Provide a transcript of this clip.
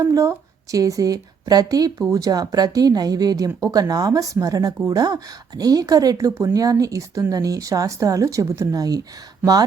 చేసే ప్రతి పూజ, ప్రతి నైవేద్యం, ఒక నామస్మరణ కూడా అనేక రెట్లు పుణ్యాన్ని ఇస్తుందని శాస్త్రాలు చెబుతున్నాయి.